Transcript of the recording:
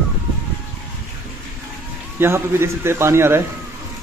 यहाँ पे भी देख सकते हैं पानी आ रहा है।